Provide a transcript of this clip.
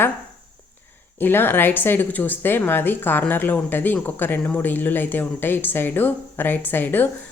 ఇలా రైట్ సైడ్కు చూస్తే మాది కార్నర్లో ఉంటుంది. ఇంకొక 2-3 ఇల్లులు అయితే ఉంటాయి ఇటు side, right side.